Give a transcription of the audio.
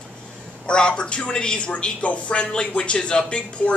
Our opportunities were eco-friendly, which is a big portion.